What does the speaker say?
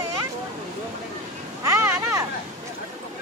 હા, હાલો.